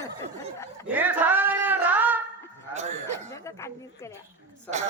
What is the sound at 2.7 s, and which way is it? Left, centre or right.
Speech, centre.